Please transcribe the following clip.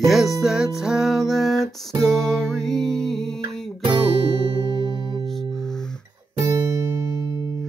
Yes, that's how that story goes.